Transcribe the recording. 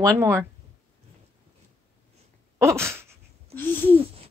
One more. Oh.